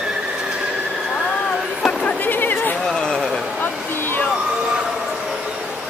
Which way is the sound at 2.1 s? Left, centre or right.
Left.